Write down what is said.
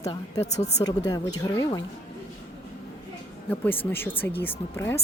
549 гривень. Написано, що це дійсно прес.